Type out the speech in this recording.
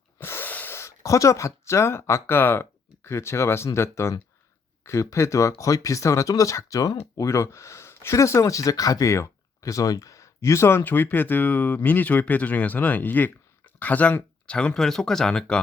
커져봤자 아까 그 제가 말씀드렸던 그 패드와 거의 비슷하거나 좀 더 작죠. 오히려 휴대성은 진짜 갑이에요. 그래서 유선 조이패드, 미니 조이패드 중에서는 이게 가장 작은 편에 속하지 않을까.